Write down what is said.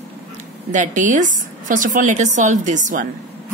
That is, first of all, let us solve this one.